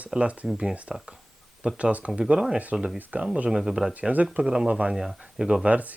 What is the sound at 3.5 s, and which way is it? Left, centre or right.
Speech, centre.